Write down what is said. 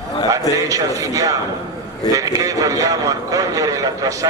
A te ci affidiamo, perché vogliamo accogliere la tua